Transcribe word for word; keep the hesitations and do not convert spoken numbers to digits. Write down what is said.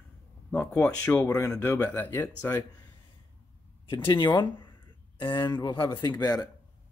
Not quite sure what I'm gonna do about that yet, so continue on and we'll have a think about it.